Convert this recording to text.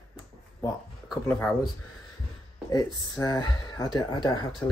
What, a couple of hours. It's I don't have to.